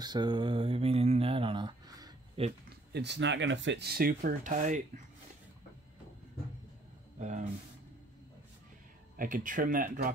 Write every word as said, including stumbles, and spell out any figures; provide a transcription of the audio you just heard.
So, I mean, I don't know. It it's not gonna fit super tight. Um, I could trim that and drop.